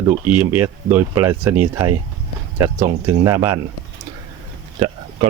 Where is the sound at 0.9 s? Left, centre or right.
Centre.